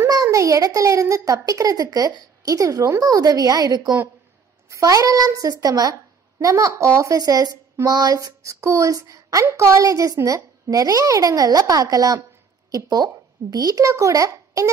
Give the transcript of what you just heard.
நம்ம அந்த இடத்துல இருந்து தப்பிக்கிறதுக்கு இது ரொம்ப உதவியா இருக்கும். ஃபயர் அலார்ம் சிஸ்டமை நம்ம offices, malls, schools and காலேஜஸ்னு நிறைய இடங்கள்ல பார்க்கலாம். இப்போ வீட்டில் கூட இந்த